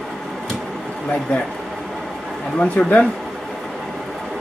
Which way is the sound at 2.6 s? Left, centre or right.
Left.